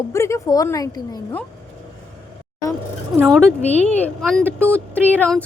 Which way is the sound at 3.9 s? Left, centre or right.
Centre.